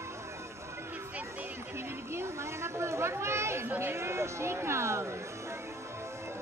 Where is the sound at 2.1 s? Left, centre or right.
Right.